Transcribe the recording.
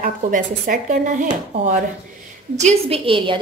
आपको वैसे सेट करना है। और जिस भी एरिया,